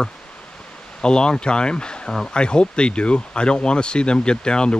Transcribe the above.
A long time. I hope they do. I don't want to see them get down to